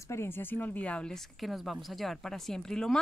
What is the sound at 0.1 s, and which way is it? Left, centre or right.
A woman's voice, left.